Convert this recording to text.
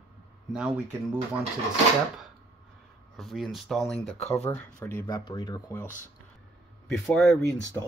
Now we can move on to the step of reinstalling the cover for the evaporator coils. Before I reinstall